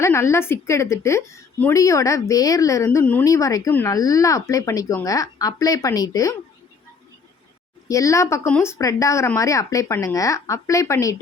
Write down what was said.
நல்லா சிக்கெடுத்துட்டு முடியோட வேர்லேருந்து நுனி வரைக்கும் நல்லா அப்ளை பண்ணிக்கோங்க. அப்ளை பண்ணிவிட்டு எல்லா பக்கமும் ஸ்ப்ரெட் ஆகிற மாதிரி அப்ளை பண்ணுங்கள். அப்ளை பண்ணிவிட்டு.